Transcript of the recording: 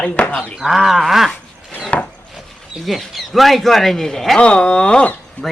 આપણે. હા હા, એટલે જોઈ જો રહીને રે, હે? હા.